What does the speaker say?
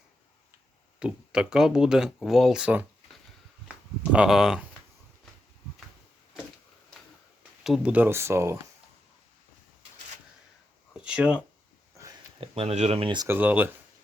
Тут така буде валса, а тут буде Росава. Хоча, як менеджери мені сказали,